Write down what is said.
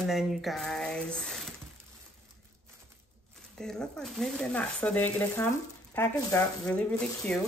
And then you guys, they look like, maybe they're not. So they come packaged up really, really cute.